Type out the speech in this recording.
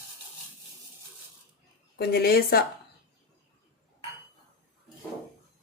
கொஞ்சம் லேசாக.